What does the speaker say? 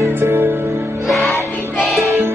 Let me.